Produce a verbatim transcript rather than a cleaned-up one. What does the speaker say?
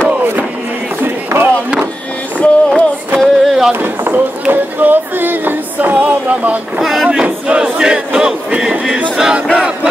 Ανίσος και ανίσος και το φύσαυραμαν. Ανίσος και το φύσαυραμαν.